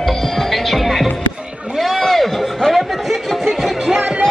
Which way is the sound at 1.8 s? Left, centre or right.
Centre.